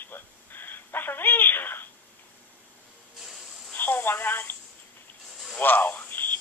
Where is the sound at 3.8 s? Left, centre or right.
Left.